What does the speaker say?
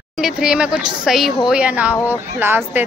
23 में कुछ सही हो या ना हो, लास्ट डे।